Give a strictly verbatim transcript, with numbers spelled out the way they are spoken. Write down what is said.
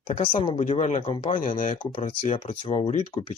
Така сама будівельна компанія, на яку я працював улітку під.